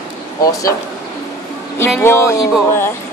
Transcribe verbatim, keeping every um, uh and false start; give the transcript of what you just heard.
Awesome. Menyo Ibo.